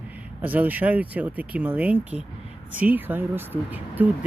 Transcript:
А залишаються отакі маленькі, ці хай ростуть. Тут.